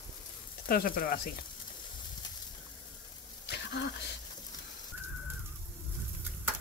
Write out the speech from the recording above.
Esto se prueba así. ¡Ah!